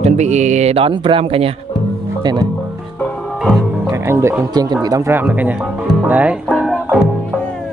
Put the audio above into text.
Chuẩn bị đón Bram cả nhà. Đây này. Các anh đội cồng chiêng chuẩn bị đón Bram này cả nhà. Đấy.